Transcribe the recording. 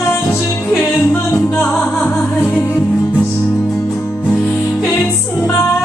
Magic in the night. It's